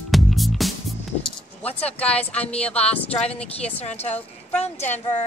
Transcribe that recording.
What's up, guys? I'm Mia Voss, driving the Kia Sorento from Denver.